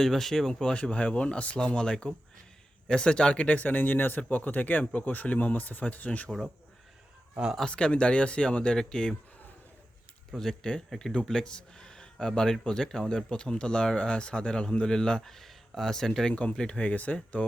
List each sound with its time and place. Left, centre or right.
0.0 s speech: centre; by 3.8 s left
3.8 s speech: left
7.6 s speech: centre
10.3 s speech: centre
16.3 s speech: left